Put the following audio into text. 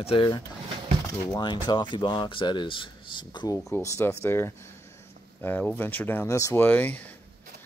There, little lion coffee box. That is some cool, cool stuff there. We'll venture down this way.